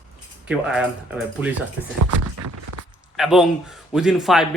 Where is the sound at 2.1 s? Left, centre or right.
Right.